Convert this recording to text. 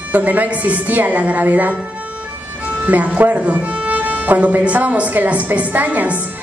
Donde no existía la gravedad. Me acuerdo cuando pensábamos que las pestañas